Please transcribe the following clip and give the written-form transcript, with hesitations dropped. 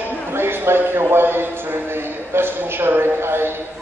Please make your way to the Best in Show Ring A.